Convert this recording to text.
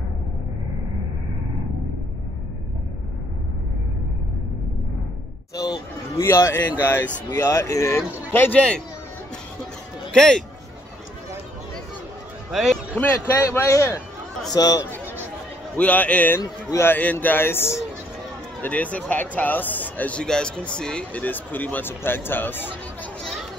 So we are in, guys. We are in. KJ. Kate. Hey, come here, Kate, right here. So we are in. We are in, guys. It is a packed house. As you guys can see, it is pretty much a packed house.